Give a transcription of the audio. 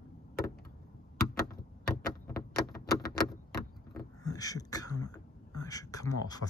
That should come off, I